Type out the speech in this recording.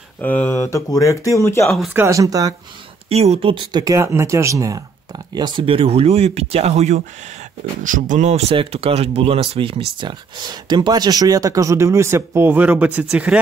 Таку реактивну тягу, скажімо так. І отут таке натяжне. Так, я собі регулюю, підтягую, щоб воно все, як то кажуть, було на своїх місцях. Тим паче, що я так кажу, дивлюся по виробиці цих.